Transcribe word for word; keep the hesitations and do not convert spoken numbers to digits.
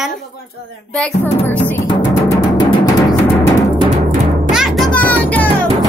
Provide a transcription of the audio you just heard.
Beg for mercy. Not the bongo!